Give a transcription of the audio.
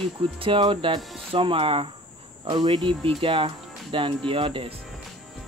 You could tell that some are already bigger than the others.